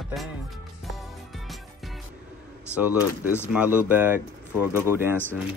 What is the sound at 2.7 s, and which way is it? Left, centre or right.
Speech, centre.